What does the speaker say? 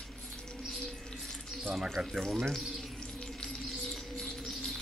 Τα ανακατεύουμε.